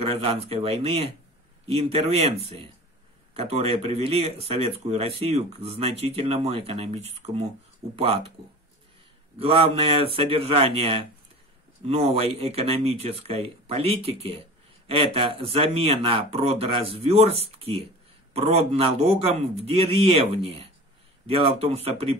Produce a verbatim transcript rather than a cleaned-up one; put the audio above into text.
Гражданской войны и интервенции, которые привели Советскую Россию к значительному экономическому упадку. Главное содержание новой экономической политики – это замена продразверстки продналогом в деревне. Дело в том, что при